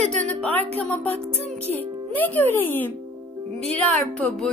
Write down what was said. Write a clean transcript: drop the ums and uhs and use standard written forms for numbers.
Dönüp arkama baktım ki ne göreyim? Bir arpa.